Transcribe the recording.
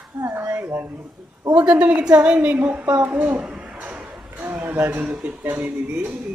Hi, bagong gupit. Oh, huwag kang dumikit sa akin. May buhok pa ako. Ah, bagong gupit kami ni baby.